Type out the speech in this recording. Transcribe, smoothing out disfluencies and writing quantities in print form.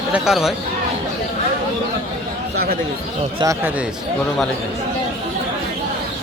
এটা কার ভাই? চা খাইতে গেছি। ও, চা খাইতে গেছি, গরুর মালিক নেই।